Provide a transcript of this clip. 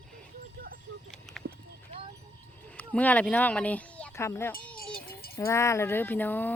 เมื่อไรพี่น้องบัดนี้ค่ำแล้ว ลาแล้วเด้อพี่น้อง